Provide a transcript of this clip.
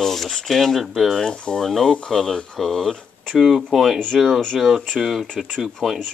So the standard bearing for no color code, 2.002 to 2.0.